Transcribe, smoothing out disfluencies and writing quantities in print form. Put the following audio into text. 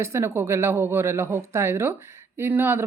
ದೇವಸ್ಥಾನಕ್ಕೆ ಹೋಗೋರೆಲ್ಲ ಹೋಗ್ತಾಯಿದ್ರು. ಇನ್ನು ಅದ್ರ.